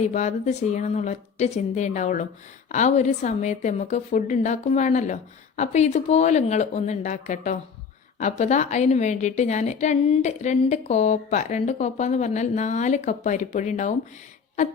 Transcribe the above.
ഇബാദത്ത് ചെയ്യണം എന്നുള്ള ഒറ്റ ചിന്തയുണ്ടാവുള്ളൂ. ആ ഒരു സമയത്ത് നമുക്ക് ഫുഡ് ഉണ്ടാക്കും വേണമല്ലോ. അപ്പോൾ ഇതുപോലെ നിങ്ങൾ ഒന്ന് ഉണ്ടാക്കട്ടോ. അപ്പോൾ ദാ അതിന് വേണ്ടിയിട്ട് ഞാൻ രണ്ട് കോപ്പ എന്ന് പറഞ്ഞാൽ 4 കപ്പ് അരിപ്പൊടി ഉണ്ടാവും.